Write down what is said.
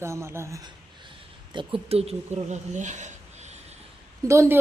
कामाला. त्या खूप चुळचुळ करू लागल्या. 2 दिवस.